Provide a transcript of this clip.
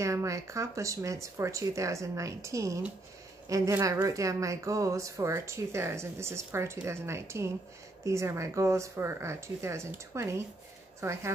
Down my accomplishments for 2019, and then I wrote down my goals for 2000. This is part of 2019. These are my goals for 2020. So I have